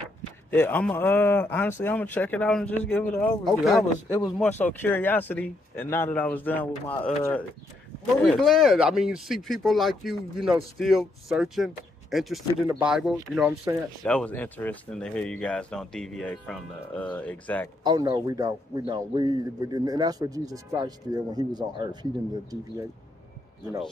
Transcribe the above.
Yeah, honestly, I'm gonna check it out and just give it an overview. Okay. It was more so curiosity, and now that I was done with my Well, we glad. I mean, you see people like you, you know, still searching, interested in the Bible. You know what I'm saying? That was interesting to hear you guys don't deviate from the exact. Oh no, we don't. We don't. And that's what Jesus Christ did when he was on earth. He didn't deviate. You know.